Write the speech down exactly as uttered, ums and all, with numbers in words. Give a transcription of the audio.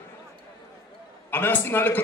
I'm gonna sing a little.